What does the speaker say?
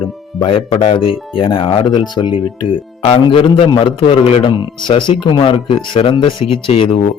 பயப்படாதே என ஆறுதல் சொல்லிவிட்டு அங்கிருந்த மருத்துவர்களிடம் சசிகுமாருக்கு சிறந்த சிகிச்சை எதுவோ